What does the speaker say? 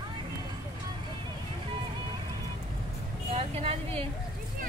আর কে নাচবি?